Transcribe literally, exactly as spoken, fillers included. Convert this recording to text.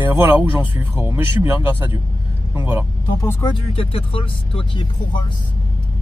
Et voilà où j'en suis, frérot. Mais je suis bien, grâce à Dieu. Donc voilà. T'en penses quoi du quatre quatre Rolls, toi qui es pro Rolls?